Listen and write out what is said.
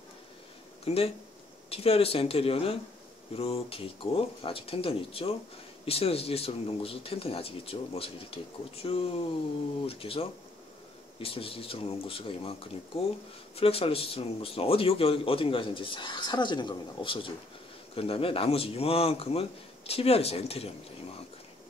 근데 tibialis anterior는 이렇게 있고 아직 tendon이 있죠. Extensor digitorum longus tendon이 아직 있죠. Muscle 이렇게 있고 쭉 이렇게 해서 extensor digitorum longus가 이만큼 있고 flexor hallucis longus는 어디 여기 어딘가에서 이제 싹 사라지는 겁니다. 없어져요. 그런 다음에 나머지 이만큼은 tibialis anterior입니다. 이만큼.